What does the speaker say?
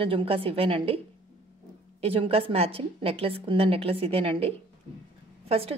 జుమ్కాస్ ఇవేనండి. ఈ jhumkas matching necklace, kundan necklace ఇదేనండి. ఫస్ట్.